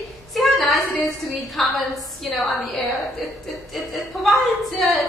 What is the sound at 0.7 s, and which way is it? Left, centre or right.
Speech, left.